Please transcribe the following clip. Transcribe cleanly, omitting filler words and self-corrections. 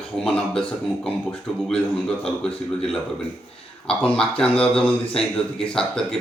हवामान अभ्यासक, मुक्काम पोस्ट गुगळी धामणगाव, तालुका सेलू, जिल्हा परभणी. आपण मागच्या अंदाजामध्ये सांगितलं होतं की 7 तारखे.